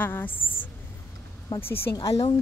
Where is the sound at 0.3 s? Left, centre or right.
Left.